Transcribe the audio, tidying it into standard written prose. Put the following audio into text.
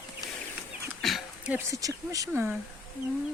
Hepsi çıkmış mı?